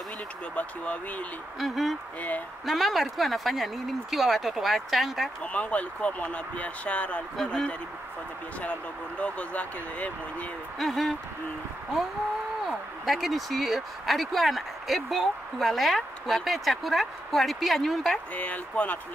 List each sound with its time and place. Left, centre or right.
0.6 s speech: left
1.6 s speech: centre
5.4 s speech: left
9.2 s speech: left
10.8 s speech: centre
12.6 s speech: centre
18.3 s speech: left